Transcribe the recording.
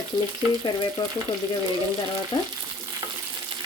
పచ్చిమిర్చి కరివేపాకు కొద్దిగా వేగిన తర్వాత.